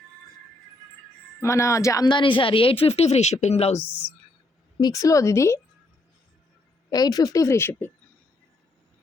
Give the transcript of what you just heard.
మన Jamdani sari 850 free shipping. Blouse మిక్స్లో ఇది, 850 free shipping.